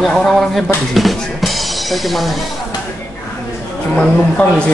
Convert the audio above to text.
Banyak orang-orang hebat di sini, guys ya. Saya cuman numpang di sini.